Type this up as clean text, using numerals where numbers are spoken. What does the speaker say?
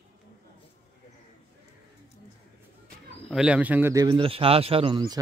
अहिले हामीसँग देवेन्द्र शाह सर हुनुहुन्छ।